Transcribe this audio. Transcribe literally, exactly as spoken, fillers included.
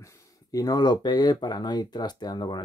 Y no lo pegue para no ir trasteando con el.